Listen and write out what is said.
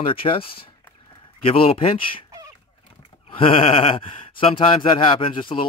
Their chest. Give a little pinch. Sometimes that happens, just a little.